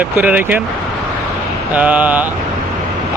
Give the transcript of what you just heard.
করে রাখেন।